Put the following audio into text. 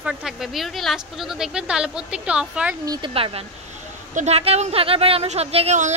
Offer থাকবে। ভিডিওটি last পর্যন্ত দেখবেন, তাহলে প্রত্যেকটা অফার নিতে পারবেন। তো ঢাকা এবং ঢাকার বাইরে আমরা সব জায়গায় অনলাইন।